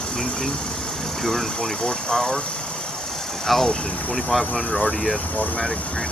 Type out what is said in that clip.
Engine at 220 horsepower, an Allison 2500 RDS automatic.